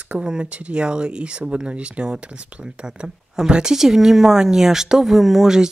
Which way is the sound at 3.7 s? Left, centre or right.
Centre.